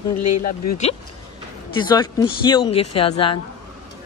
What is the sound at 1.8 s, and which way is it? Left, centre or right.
Speech, centre.